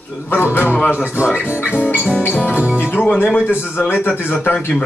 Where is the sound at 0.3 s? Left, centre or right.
Left.